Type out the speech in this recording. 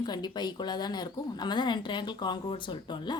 கண்டிப்பாக ஈக்குவலாக தானே இருக்கும். நம்ம தான் ரெண்டு ட்ரையாங்கிள் கான்க்ரூவன்ட் சொல்லிட்டோம்ல.